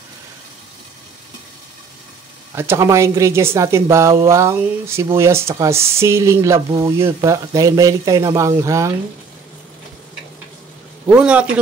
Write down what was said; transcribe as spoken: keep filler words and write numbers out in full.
At saka mga ingredients natin, bawang, sibuyas, saka siling labuyo. Pa, dahil mahilig tayo na maanghang. Una,